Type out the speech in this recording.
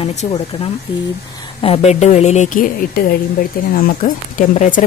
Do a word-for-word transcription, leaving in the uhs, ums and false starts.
നനച്ചു കൊടുക്കണം. ഈ ബെഡ് വെളിയിലേക്ക് ഇട്ട് കഴിയുമ്പോഴത്തേന് നമുക്ക് ടെമ്പറേച്ചർ.